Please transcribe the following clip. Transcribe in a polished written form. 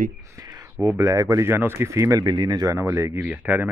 वो ब्लैक वाली जो है ना उसकी फीमेल बिल्ली ने जो है ना वो लेगी हुई है। ठहरे।